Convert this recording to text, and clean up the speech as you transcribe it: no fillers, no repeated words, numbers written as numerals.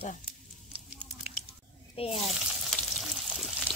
পেঁয়াজ।